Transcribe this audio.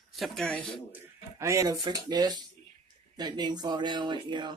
What's up, guys? I had to fix this. That thing fall down, like, you know.